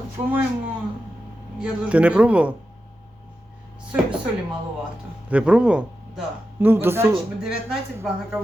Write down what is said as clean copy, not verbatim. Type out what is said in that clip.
По-моєму, я должна. Ти не пробувала? Солі маловато. Ти пробувала? Да. Ну, 19 банок, а.